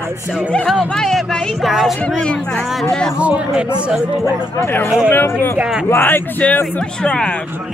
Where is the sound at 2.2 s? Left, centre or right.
Left.